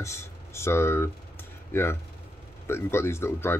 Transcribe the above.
So yeah, but we've got these little dry